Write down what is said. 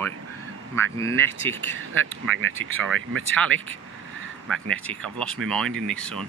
Magnetic, sorry, metallic, magnetic. I've lost my mind in this sun.